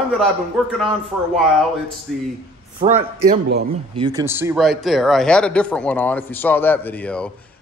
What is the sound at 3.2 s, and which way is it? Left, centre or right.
Speech, right.